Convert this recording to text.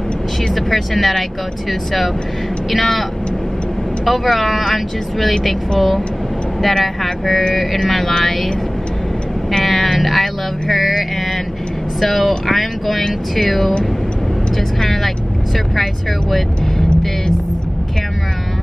She's the person that I go to. So, you know, overall, I'm just really thankful that I have her in my life, and I love her. And so I'm going to just kind of like surprise her with this camera.